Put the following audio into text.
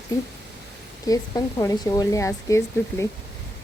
ती केस पण थोडेसे ओले, आज केस धुतले.